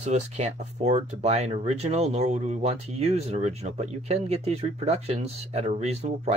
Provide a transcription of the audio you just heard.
Most of us can't afford to buy an original, nor would we want to use an original, but you can get these reproductions at a reasonable price.